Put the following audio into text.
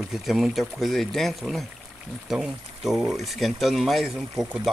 Porque tem muita coisa aí dentro, né? Então tô esquentando mais um pouco.